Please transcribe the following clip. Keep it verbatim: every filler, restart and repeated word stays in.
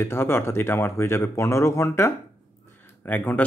যেতে হবে, অর্থাৎ এটা আমার হয়ে যাবে পনেরো ঘন্টা। এক ঘন্টা।